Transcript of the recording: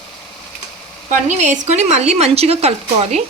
ఇవన్నీ వేసుకొని మళ్ళీ మంచిగా కలుపుకోవాలి.